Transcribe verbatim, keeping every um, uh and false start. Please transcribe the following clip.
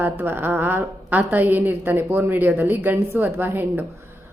ಅಥವಾ ಆತ ಏನಿರ್ತಾನೆ ಪೋರ್ನ್ ವಿಡಿಯೋದಲ್ಲಿ, ಗಂಡಸು ಅಥವಾ ಹೆಣ್ಣು.